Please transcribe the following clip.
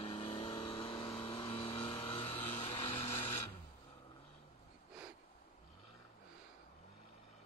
(no speech)